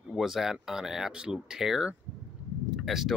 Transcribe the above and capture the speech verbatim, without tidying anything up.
was at on an absolute tear. I still